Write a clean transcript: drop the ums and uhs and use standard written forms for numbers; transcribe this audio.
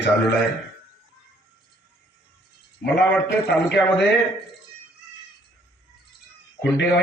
चालवलं आहे. मला वाटतं तालुक्यामध्ये खुंटेगाव.